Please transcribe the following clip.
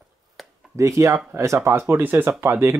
देखिए आप ऐसा पासपोर्ट इसे सब देखने।